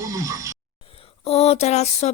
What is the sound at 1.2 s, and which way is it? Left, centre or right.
Speech, centre.